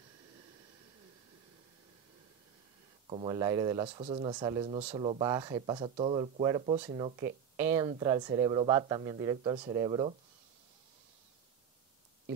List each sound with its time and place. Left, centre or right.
3.1 s speech: centre